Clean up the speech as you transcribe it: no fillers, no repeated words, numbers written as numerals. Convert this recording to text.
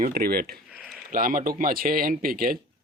ન્યુટ્રીવેટ. એટલે આમાં ટૂંકમાં છે એનપીકે જ.